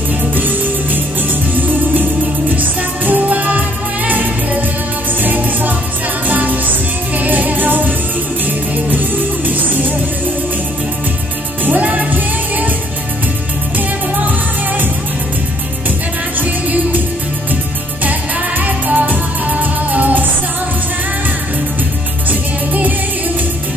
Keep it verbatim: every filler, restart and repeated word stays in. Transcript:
Ooh, just like the white wind blows, sing songs sound like you're singing. Oh, baby, you still do. Well, I hear you in the morning, and I hear you at night. Oh, sometimes to get near you.